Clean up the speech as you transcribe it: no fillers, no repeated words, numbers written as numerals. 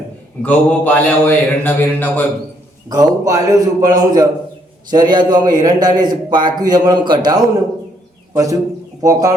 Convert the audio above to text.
ઘઉં બહુ પાલ્યા હોય, એરંડા બેરંડા કોઈ? ઘઉં પાલ્યો છું, પણ હું છે સરિયા તો આમાં એરંડાને પાક્યું છે, પણ આમ કઢાવું ને પછી પોકાણ.